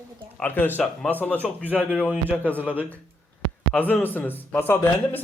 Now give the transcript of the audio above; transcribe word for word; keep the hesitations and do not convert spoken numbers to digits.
Arkadaşlar, Masal'a çok güzel bir oyuncak hazırladık. Hazır mısınız? Masal, beğendin mi?